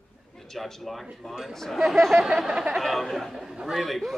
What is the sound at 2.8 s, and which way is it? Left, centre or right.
Speech, centre.